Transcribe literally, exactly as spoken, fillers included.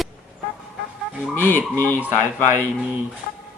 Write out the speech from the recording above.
มีมีด มีสายไฟ มี